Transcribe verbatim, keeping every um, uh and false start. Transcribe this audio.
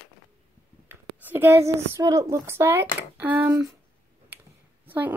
So guys, this is what it looks like. Um, it's like